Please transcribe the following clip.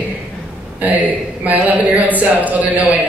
My 11-year-old self told her, no way.